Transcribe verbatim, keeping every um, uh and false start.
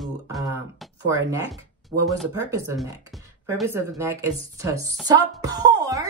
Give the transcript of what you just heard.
Um, for a neck, what was the purpose of the neck? Purpose of the neck is to support.